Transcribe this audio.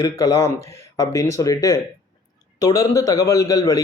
இருக்கலாம் அப்படின்னு சொல்லிட்டு தொடர்ந்து தகவல்கள்.